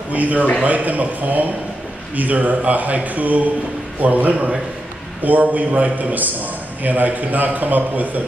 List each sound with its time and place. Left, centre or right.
0.1 s a man's voice: right